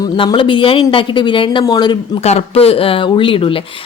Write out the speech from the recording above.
നമ്മൾ ബിരിയാണി ഉണ്ടാക്കിയിട്ട് ബിരിയാണിന്റെ മുകളിലൊരു കറുപ്പ് ഉള്ളി ഇടൂലേ,